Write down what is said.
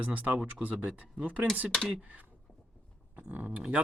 Наставочку забити. Ну, в принципі, я.